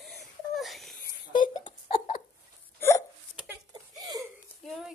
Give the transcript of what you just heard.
Görmek.